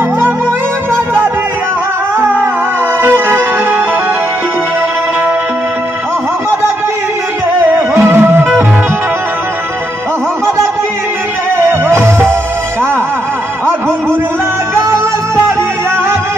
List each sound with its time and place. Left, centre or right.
3.0 s music: right
7.7 s music: right
11.5 s music: right